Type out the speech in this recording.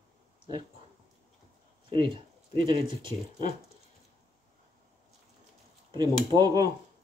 Ecco, finite, finite le zucchine, eh? Premo un poco.